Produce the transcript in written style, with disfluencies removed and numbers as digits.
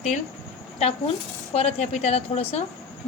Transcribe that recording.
तेल टाकून परत ह्या पिठाला थोडंसं.